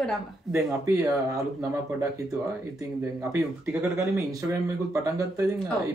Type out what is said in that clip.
නම. දැන් අපි අලුත් නමක් පොඩ්ඩක් හිතුවා. ඉතින් දැන් අපි ටිකකට කලින් මේ Instagram එකකුත් පටන් ගත්තා. ඉතින්.